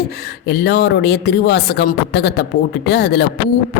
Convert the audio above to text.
எல்லாருடைய திருவாசகம் புத்தகத்தை போட்டுட்டு அதில் பூ.